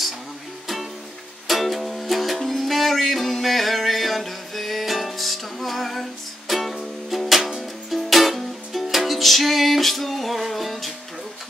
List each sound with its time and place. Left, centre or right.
1.5 s music: centre